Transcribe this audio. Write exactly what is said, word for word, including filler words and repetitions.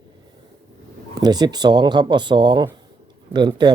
ได้สิบสองครับเอาสอง เดินแต้ม